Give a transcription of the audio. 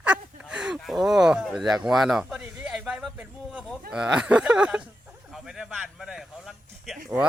โอ้เป็นอยากหัวเนาะ พอดีพี่ไอ้ใบมาเป็นหมู่ครับผม เออ เขาไม่ได้บ้านมาได้เขารังเกียจ ว้า